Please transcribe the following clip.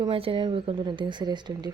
To my channel, welcome to Nothing Series 20.